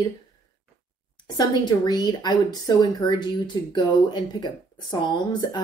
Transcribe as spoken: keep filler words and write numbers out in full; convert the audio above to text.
Something to read, I would so encourage you to go and pick up Psalms.